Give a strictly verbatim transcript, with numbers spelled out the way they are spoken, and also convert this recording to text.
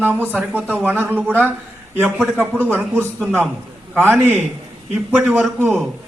సరికొత్త వనరులు కూడా ఎప్పటికప్పుడు వనకూరుస్తున్నాము. కానీ ఇప్పటి వరకు.